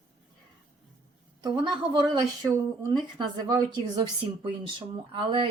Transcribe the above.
То вона говорила, що у них називають їх зовсім по-іншому, але